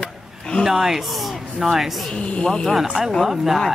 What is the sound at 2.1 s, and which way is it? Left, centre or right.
Speech, centre.